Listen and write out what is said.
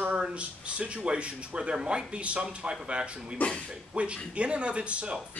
Situations where there might be some type of action we might take, which in and of itself